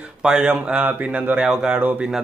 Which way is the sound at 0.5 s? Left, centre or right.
Right.